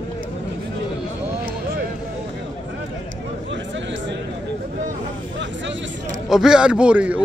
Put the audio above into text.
وبيع البوري.